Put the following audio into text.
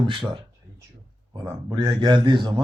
Falan. Buraya geldiği zaman.